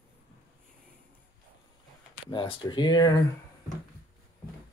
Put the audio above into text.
Master here.